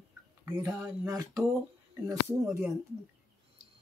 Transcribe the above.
ጌታ ነርቶ እነሱን ወዲያ።